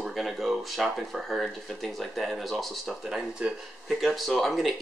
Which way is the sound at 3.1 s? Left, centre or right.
Centre.